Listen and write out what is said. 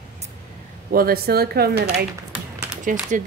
Well, the silicone that I just did